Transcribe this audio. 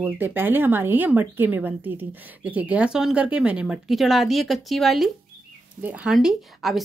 बोलते हैं। पहले हमारे यहाँ मटके में बनती थी। देखिए गैस ऑन करके मैंने मटकी चढ़ा दी है, कच्ची वाली हांडी। अब।